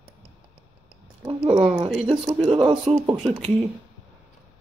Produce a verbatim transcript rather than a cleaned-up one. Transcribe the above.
La, la, la, idę sobie do lasu po grzybki.